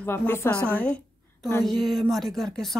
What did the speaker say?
वापस आए तो ये हमारे घर के।